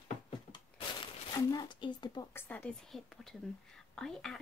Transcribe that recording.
And that is the box that is Hit Bottom. I